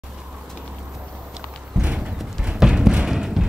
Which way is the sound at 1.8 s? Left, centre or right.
Centre.